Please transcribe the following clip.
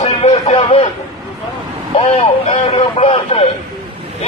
Si vetja vet, o Erion Braçe.